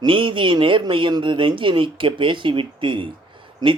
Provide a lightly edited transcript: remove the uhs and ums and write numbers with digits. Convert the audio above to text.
நீதி நேர்மை என்று நெஞ்சினிக்க பேசிவிட்டு.